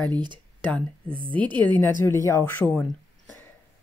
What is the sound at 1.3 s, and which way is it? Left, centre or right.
Speech, left.